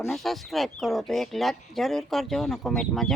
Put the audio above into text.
અને સબસ્ક્રાઈબ કરો. તો એક લાઈક જરૂર કરજો અને કોમેન્ટમાં.